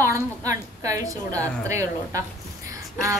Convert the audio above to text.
ഓണം കഴിച്ചുകൂടാ, അത്രയേ ഉള്ളൂ കേട്ടോ.